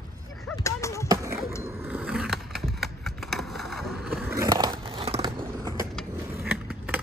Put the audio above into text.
You can't bunny hop.